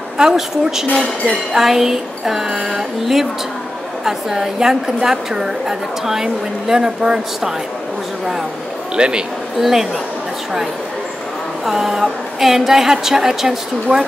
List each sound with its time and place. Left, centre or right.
0.2 s a woman's voice: centre
0.9 s speech: centre
1.5 s a woman's voice: centre
8.9 s a woman's voice: centre
9.6 s a woman's voice: centre
11.6 s a woman's voice: centre
13.9 s speech: right